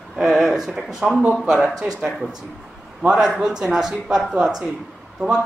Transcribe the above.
সেটাকে সম্ভব করার চেষ্টা করছি। মহারাজ বলছেন আশীর্বাদ তো আছেই, তোমাকে।